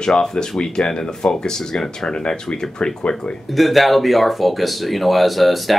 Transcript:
Off this weekend, and the focus is going to turn to next weekend pretty quickly. That'll be our focus, you know, as a staff.